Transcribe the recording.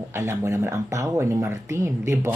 Alam mo naman ang power ni Martin, di ba?